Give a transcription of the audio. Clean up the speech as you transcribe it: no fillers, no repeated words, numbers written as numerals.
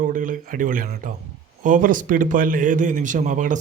റോഡുകൾ അടിപൊളിയാണ് കേട്ടോ. ഓവർ സ്പീഡ് പോയാൽ ഏത് നിമിഷം അപകടം.